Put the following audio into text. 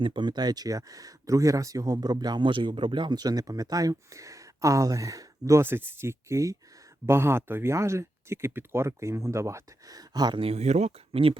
Не пам'ятаю, чи я другий раз його обробляв, може, й обробляв, вже не пам'ятаю. Але досить стійкий, багато в'яже, тільки підкормки йому давати. Гарний огірок. Мені.